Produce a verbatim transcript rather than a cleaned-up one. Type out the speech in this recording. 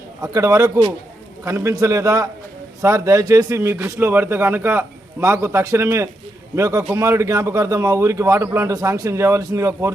అక్కడి వరకు కనిపించలేదా సార్? దయచేసి మీ దృష్టిలో పడితే కనుక మాకు తక్షణమే మీ యొక్క కుమారుడి జ్ఞాపకార్థం మా ఊరికి water plant sanction చేయవలసిందిగా కోరు.